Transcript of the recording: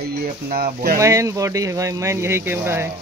ये अपना main body है भाई, मेन यही कैमरा है।